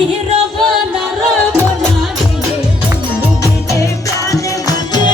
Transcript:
রব না, রব না রে বন্ধু বিনে প্রাণে।